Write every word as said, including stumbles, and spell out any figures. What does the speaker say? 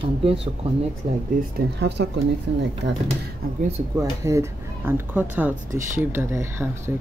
I'm going to connect like this. Then after connecting like that, I'm going to go ahead and cut out the shape that I have. So.